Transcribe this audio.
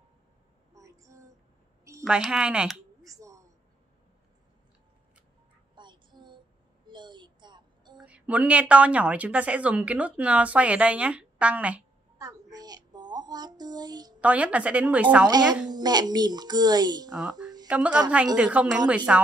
Bài 2 này. Muốn nghe to nhỏ thì chúng ta sẽ dùng cái nút xoay ở đây nhé, tăng này. Tặng mẹ bó hoa tươi. To nhất là sẽ đến 16 nhé. Mẹ mỉm cười. Đó. Các mức âm thanh từ 0 đến 16.